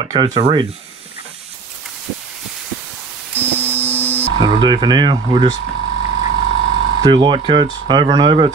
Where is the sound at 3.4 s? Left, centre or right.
Centre.